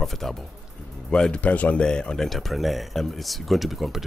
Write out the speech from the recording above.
Profitable. Well, it depends on the entrepreneur. It's going to be competitive.